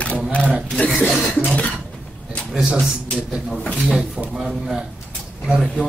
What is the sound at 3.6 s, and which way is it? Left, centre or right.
Speech, centre.